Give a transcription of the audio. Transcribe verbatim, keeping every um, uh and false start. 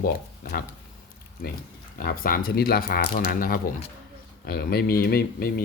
บอกนะครับ นี่นะครับสามชนิดราคาเท่านั้นนะครับผม เออไม่มีไม่ไม่มี